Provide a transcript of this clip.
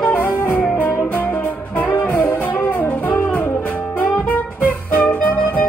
(no speech)